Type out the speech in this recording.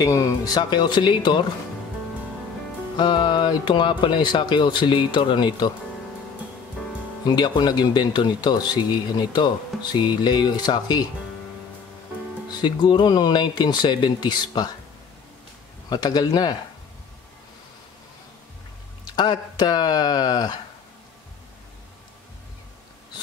Esaki oscillator. Ito nga pala Esaki oscillator, ano ito? Hindi ako nag-imbento nito, si Leo Esaki. Siguro nung 1970s pa. Matagal na. At